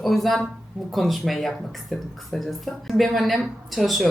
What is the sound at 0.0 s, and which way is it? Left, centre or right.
Speech, centre.